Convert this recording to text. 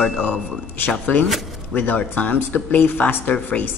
Of shuffling with our thumbs to play faster phrases.